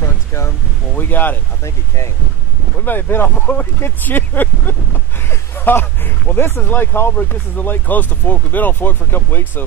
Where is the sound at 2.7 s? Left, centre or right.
Left.